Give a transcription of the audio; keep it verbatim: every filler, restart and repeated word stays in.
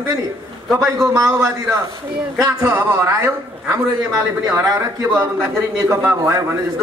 नि तपाईँको माओवादी र कहाँ छ अब हरायो, हाम्रो एमाले पनि हराएर के भयो भन्दाखेरि नेकपा भयो भने जस्तो।